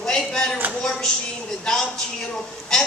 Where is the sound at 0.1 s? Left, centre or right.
Centre.